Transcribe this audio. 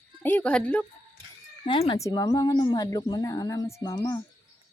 Ayo kahadlok. Na man si mama, ngano mahadlok man na, ana man si mama.